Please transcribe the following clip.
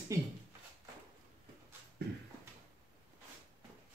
I.